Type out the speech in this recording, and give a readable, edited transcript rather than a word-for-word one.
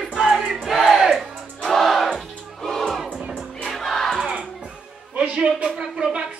Hoje eu tô pra provar que